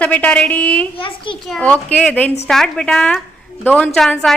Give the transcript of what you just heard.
बेटा, ready? Yes, teacher. Okay, then start बेटा. दोन चान्स.